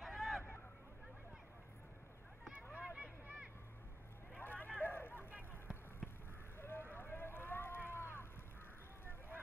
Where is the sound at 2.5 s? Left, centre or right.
Centre.